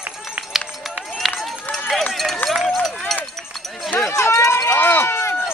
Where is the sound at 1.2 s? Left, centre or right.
Centre.